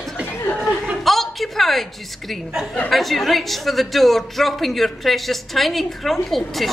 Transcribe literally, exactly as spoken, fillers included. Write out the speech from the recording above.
Occupied, you scream, as you reach for the door, dropping your precious tiny crumpled tissue.